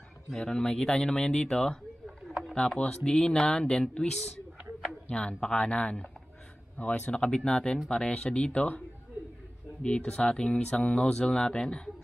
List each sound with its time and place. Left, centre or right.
0.4 s speech: centre
2.0 s a sound: centre
2.5 s speech: centre
7.1 s speech: centre
9.8 s speech: centre